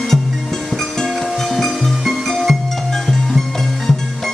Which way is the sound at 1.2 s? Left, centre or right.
Centre.